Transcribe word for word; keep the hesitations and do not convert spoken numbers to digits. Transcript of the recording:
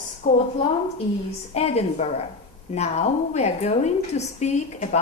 Scotland is Edinburgh. Now we are going to speak about.